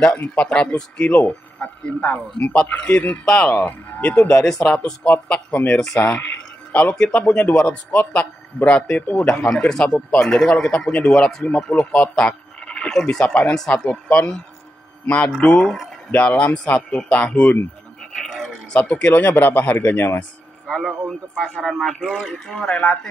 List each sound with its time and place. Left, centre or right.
0.0 s a man's voice: centre
18.1 s a sound: centre
18.7 s a man's voice: centre
20.6 s a man's voice: centre